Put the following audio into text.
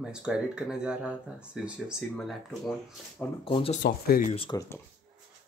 मैं इसको एडिट करने जा रहा था, since you have seen my laptop on, और मैं कौन सा सॉफ्टवेयर यूज़ करता हूँ।